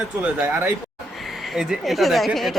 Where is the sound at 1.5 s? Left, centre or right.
Centre.